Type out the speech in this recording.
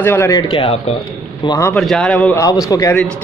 वाला रेट क्या है आपका? वहाँ पर जा रहा है वो, आप उसको कह रहे।